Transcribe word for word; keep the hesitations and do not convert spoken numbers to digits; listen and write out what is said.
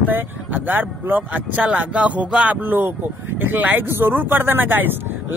अगर ब्लॉग अच्छा लगा होगा आप लोगों को एक लाइक जरूर कर देना गाइस।